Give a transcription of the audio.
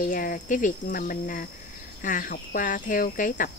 Cái việc mà mình học qua theo cái tập.